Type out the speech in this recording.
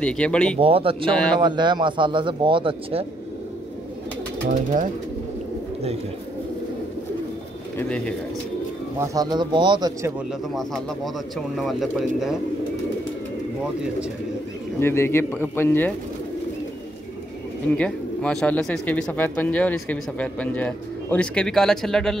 देखिए बड़ी बहुत अच्छे उड़ने वाले हैं माशाल्लाह से, बहुत अच्छे। ठीक है, देखिए ये देखिए गाइस माशाल्लाह से बहुत अच्छे बोल रहे तो माशाल्लाह बहुत अच्छे उड़ने वाले परिंदे हैं, बहुत ही अच्छे हैं। ये देखिए, ये देखिए पंजे इनके माशाल्लाह से, इसके भी सफ़ेद पंजे और इसके भी सफ़ेद पंजे हैं, और इसके भी काला छल्ला डल।